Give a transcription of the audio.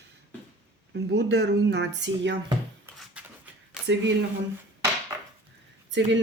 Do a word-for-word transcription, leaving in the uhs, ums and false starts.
Буде руйнація цивільного. Цивільного.